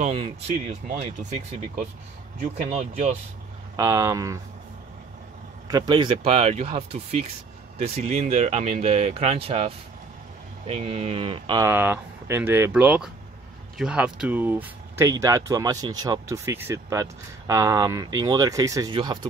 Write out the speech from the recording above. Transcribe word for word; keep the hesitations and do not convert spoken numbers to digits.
Some serious money to fix it, because you cannot just um, replace the part. You have to fix the cylinder, I mean the crankshaft in, uh, in the block. You have to take that to a machine shop to fix it, but um, in other cases you have to